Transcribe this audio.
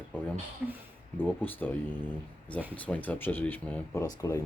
Powiem. Było pusto i zachód słońca przeżyliśmy po raz kolejny.